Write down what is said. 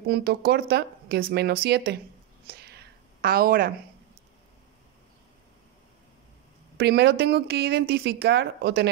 Punto corta, que es menos 7. Ahora, primero tengo que identificar o tener